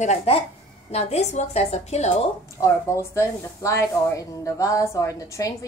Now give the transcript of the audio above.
Like that. Now this works as a pillow or a bolster in the flight or in the bus or in the train for